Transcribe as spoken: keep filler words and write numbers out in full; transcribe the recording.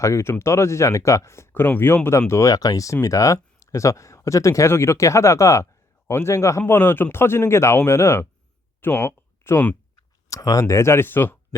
가격이 좀 떨어지지 않을까, 그런 위험 부담도 약간 있습니다. 그래서 어쨌든 계속 이렇게 하다가 언젠가 한 번은 좀 터지는 게 나오면은 좀, 좀 한 네 자릿수.